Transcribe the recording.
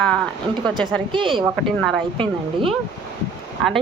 ఇంటికి వచ్చేసరికి 1:30 అయిపోయిందండి. అంటే.